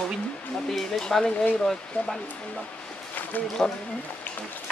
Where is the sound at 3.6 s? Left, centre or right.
Centre.